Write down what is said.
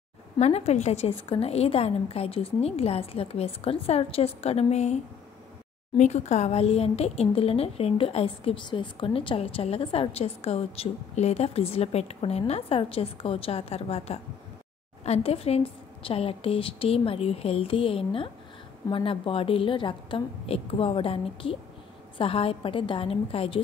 మనం ఫిల్టర్ చేసుకున్న ఈ దానిమ్మకాయ జ్యూస్ని గ్లాస్లోకి వేసుకొని సర్వ్ చేసుకోవడమే. మీకు కావాలి అంటే ఇందులోనే 2 ఐస్ క్యూబ్స్ వేసుకొని చల్ల చల్లగా సర్వ్ చేసుకోవచ్చు, లేదా ఫ్రిడ్జ్లో పెట్టుకునైనా సర్వ్ చేసుకోవచ్చు ఆ తర్వాత. అంతే ఫ్రెండ్స్, చాలా టేస్టీ మరియు హెల్తీ అయిన మన బాడీలో రక్తం ఎక్కువ అవడానికి సహాయపడే దానిమ్మకాయ జ్యూస్.